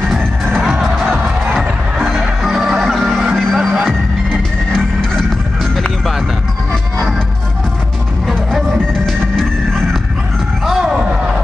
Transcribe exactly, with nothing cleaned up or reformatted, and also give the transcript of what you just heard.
Galing yung bata.